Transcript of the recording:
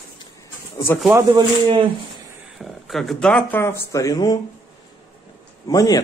Закладывали когда-то в старину монеты.